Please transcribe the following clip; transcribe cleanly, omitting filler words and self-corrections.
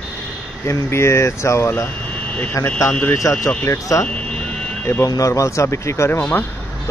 MBA চাওয়ালা, এখানে তান্দুরি চা, chocolate চা এবং নর্মাল চা বিক্রি করে মামা।